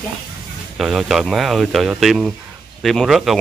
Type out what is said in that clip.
Trời ơi trời má ơi, trời ơi, tim tim nó rớt ra.